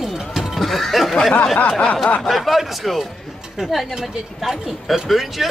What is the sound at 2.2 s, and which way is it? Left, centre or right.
A woman's voice, centre.